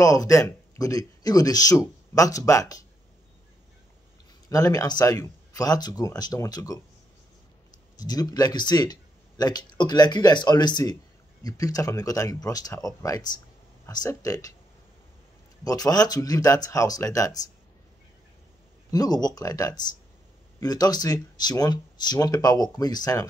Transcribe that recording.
Of them go dey, e go dey show back to back. Now let me answer you. For her to go and she don't want to go. Did you, like you said, like, okay, like you guys always say, you picked her from the gutter and you brushed her up, right? Accepted. But for her to leave that house like that, e no go work like that. You dey talk say she want paperwork, make you sign am.